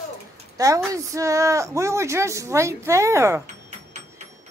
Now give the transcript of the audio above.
That was, we were just right there.